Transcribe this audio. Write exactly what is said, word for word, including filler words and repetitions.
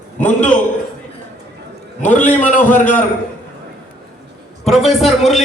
ముందు మురళీ మనోహర్ గారు, ప్రొఫెసర్ మురళీ.